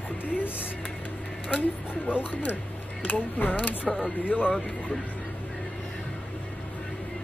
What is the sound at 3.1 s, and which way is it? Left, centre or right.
Speech, left.